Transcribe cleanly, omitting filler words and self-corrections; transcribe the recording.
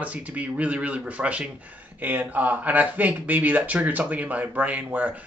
to be really, really refreshing. And I think maybe that triggered something in my brain where